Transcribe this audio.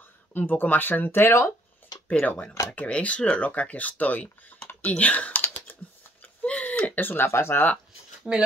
Un poco más entero, pero bueno, para que veáis lo loca que estoy. Y es una pasada. Me lo